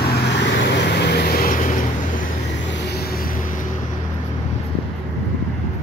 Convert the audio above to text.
(no speech)